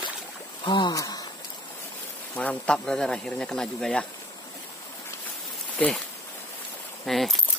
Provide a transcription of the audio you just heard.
Mantap brother, akhirnya kena juga ya. Oke. Nih.